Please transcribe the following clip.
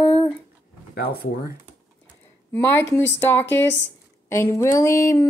Balfour. Mike Moustakas, and Willie